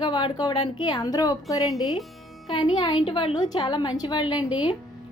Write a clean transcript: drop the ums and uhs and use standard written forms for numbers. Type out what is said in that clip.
వాడుకోవడానికి అందరూ ఒప్పుకోరండి. కానీ ఆ ఇంటి వాళ్ళు చాలా మంచి వాళ్ళండి.